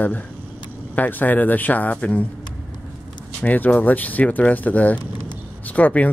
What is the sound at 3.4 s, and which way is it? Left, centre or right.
Speech, left.